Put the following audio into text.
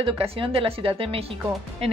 Educación de la Ciudad de México. En